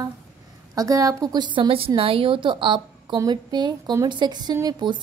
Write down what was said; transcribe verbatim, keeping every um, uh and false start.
अगर आपको कुछ समझ ना आई हो तो आप कमेंट में कमेंट सेक्शन में पोस्ट।